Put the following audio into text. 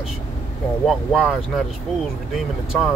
Gonna walk wise, not as fools, redeeming the time.